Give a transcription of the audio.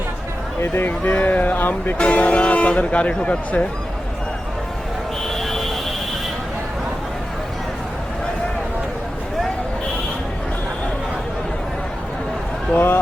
এদিক দিয়ে আম বিক্রেতারা তাদের গাড়ি ঢোকাচ্ছে। তো।